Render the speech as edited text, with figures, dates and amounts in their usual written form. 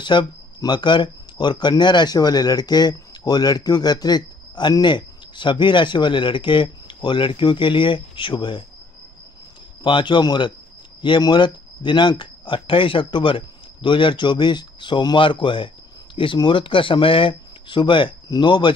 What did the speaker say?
वृषभ, मकर और कन्या राशि वाले लड़के और लड़कियों के अतिरिक्त अन्य सभी राशि वाले लड़के और लड़कियों के लिए शुभ है। पांचवा मुहूर्त, यह मुहूर्त दिनांक 28 अक्टूबर 2024 सोमवार को है। इस मुहूर्त का समय है सुबह 9।